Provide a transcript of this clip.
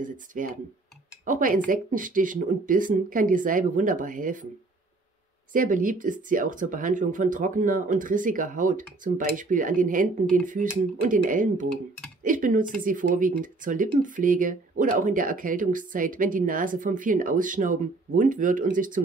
Eingesetzt werden. Auch bei Insektenstichen und Bissen kann die Salbe wunderbar helfen. Sehr beliebt ist sie auch zur Behandlung von trockener und rissiger Haut, zum Beispiel an den Händen, den Füßen und den Ellenbogen. Ich benutze sie vorwiegend zur Lippenpflege oder auch in der Erkältungszeit, wenn die Nase vom vielen Ausschnauben wund wird und sich zum